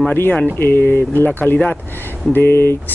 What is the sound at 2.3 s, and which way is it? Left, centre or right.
Speech, left.